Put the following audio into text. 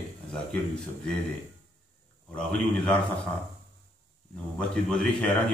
ذاکر یوسفزی دی او راغلي نظار څخه. نو بس چې دوه درې شاعران.